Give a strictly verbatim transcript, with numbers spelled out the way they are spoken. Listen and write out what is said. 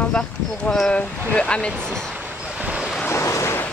Embarque pour euh, le Ahmed six.